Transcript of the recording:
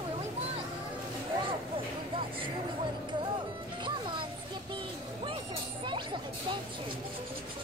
Where we want. Yeah, but we're not sure we want to go. Come on, Skippy. Where's your sense of adventure?